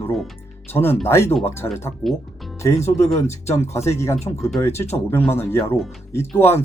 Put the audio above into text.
저는 나이도 막차를 탔고 개인 소득은 직전 과세기간 총 급여의 7,500만 원 이하로 이 또한